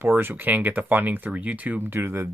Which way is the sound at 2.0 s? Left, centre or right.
Right.